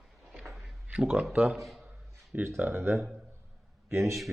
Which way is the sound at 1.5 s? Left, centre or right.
Centre.